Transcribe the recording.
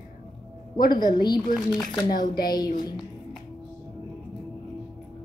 What do the Libras need to know daily?